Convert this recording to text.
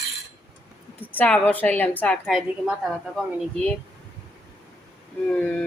একটু চা বসাইলাম, চা খাই, দিকে মাথা ব্যথা কমে নাকি।